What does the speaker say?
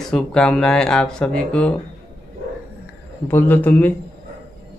शुभकामनाएं आप सभी को। बोल दो तुम भी।